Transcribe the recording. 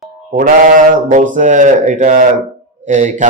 ওরা বলছে এটা এই।